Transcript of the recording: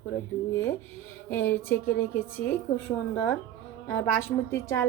করে ধুয়ে ছেঁকে রেখেছি, খুব সুন্দর। আর বাসমতি চাল।